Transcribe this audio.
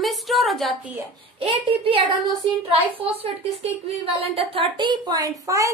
में स्टोर हो जाती है। ATP adenosine triphosphate किसके इक्विवेलेंट है? 30.5।